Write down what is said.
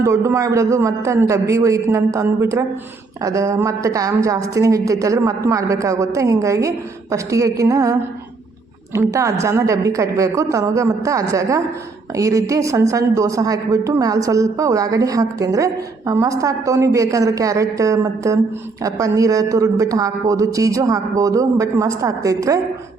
ದೊಡ್ಡ ಮಾಡಿಬಿಡೋದು ಮತ್ತು ಡಬ್ಬಿಗೆ ಒಯ್ತೀನಿ ಅಂತ ಅಂದ್ಬಿಟ್ರೆ ಅದು ಮತ್ತೆ ಟೈಮ್ ಜಾಸ್ತಿನೇ ಹಿಡಿತೈತೆ ಅಲ್ರಿ, ಮತ್ತೆ ಮಾಡಬೇಕಾಗುತ್ತೆ. ಹೀಗಾಗಿ ಫಸ್ಟಿಗೆ ಆಕಿನ ಮತ್ತು ಅಜ್ಜನ ಡಬ್ಬಿ ಕಟ್ಟಬೇಕು. ತನಗ ಮತ್ತು ಅಜ್ಜಾಗ ಈ ರೀತಿ ಸಣ್ಣ ಸಣ್ಣ ದೋಸೆ ಹಾಕಿಬಿಟ್ಟು ಮ್ಯಾಲೆ ಸ್ವಲ್ಪ ಉಳ್ಳಾಗಡ್ಡಿ ಹಾಕ್ತೀನಿ ರೀ, ಮಸ್ತ್ ಆಗ್ತಾವೆ. ನೀವು ಬೇಕಂದ್ರೆ ಕ್ಯಾರೆಟ್ ಮತ್ತು ಪನ್ನೀರ್ ತುರಿದ್ಬಿಟ್ಟು ಹಾಕ್ಬೋದು, ಚೀಜು ಹಾಕ್ಬೋದು, ಬಟ್ ಮಸ್ತ್ ಆಗ್ತೈತ್ರಿ.